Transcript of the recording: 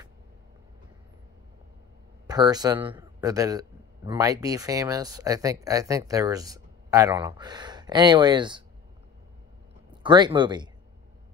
person that might be famous. I think there was, I don't know. Anyways, great movie.